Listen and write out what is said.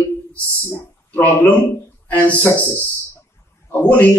Problem and success. अब वो नहीं।